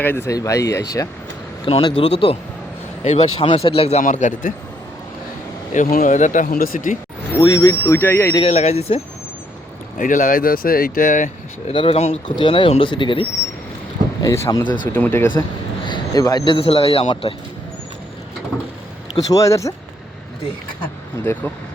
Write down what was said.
লাগাই দিছে এই ভাই আইসা, কারণ অনেক দ্রুত তো। এইবার সামনের সাইড লাগছে আমার গাড়িতে। এটা একটা হোন্ডা সিটি, ওইটাই এইটাকে লাগাই দিছে, এইটা লাগাই দিয়েছে। এটারও কেমন ক্ষতি হয় না, হোন্ডা সিটি গাড়ি। এই সামনে থেকে সুইটে মুইটে গেছে। এই ভাইটা দিছে লাগাই আমারটায়। कुछ हुआ इधर से? देखा। देखो।